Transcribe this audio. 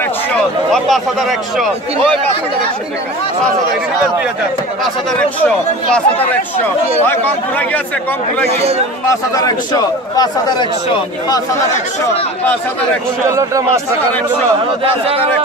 100, 5100, ওই 5100 টাকা, 5000, 2000, 5100, 5100, ওই কম ফুরাগি আছে, কম ফুরাগি, 5100, 5100, 5100, 5100, 5100, 5100।